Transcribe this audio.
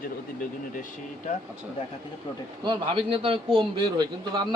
অতি বেগুনি রশ্মিটা দেখা থেকে প্রোটেক্ট। তোমার ভাবিক নিয়ে তো আমি কম বের হই, কিন্তু রান্না।